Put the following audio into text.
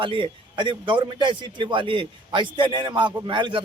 అది గవర్నమెంటే సీట్లు ఇవ్వాలి, ఇస్తేనే మాకు మేలు.